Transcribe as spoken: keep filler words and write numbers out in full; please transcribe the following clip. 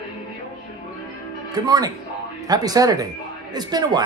Good morning. Happy Saturday. It's been a while.